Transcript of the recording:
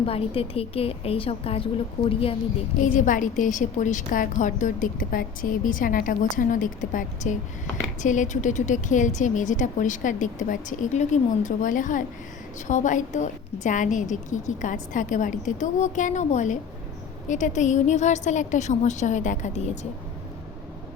বাড়িতে থেকে এই সব কাজগুলো করিয়ে আমি দেখি। এই যে বাড়িতে এসে পরিষ্কার ঘরদোর দেখতে পাচ্ছে, বিছানাটা গোছানো দেখতে পাচ্ছে, ছেলে ছুটে ছুটে খেলছে, মেঝেটা পরিষ্কার দেখতে পাচ্ছে, এগুলো কি মন্ত্র বলে হয়? সবাই তো জানে যে কী কী কাজ থাকে বাড়িতে, তবুও কেন বলে? এটা তো ইউনিভার্সাল একটা সমস্যা হয়ে দেখা দিয়েছে।